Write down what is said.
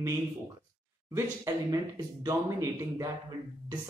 Main focus. Which element is dominating, that will decide.